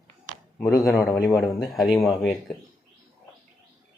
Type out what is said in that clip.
முருகனோட வழிபாடு வந்து அதிகமாகவே இருக்குது.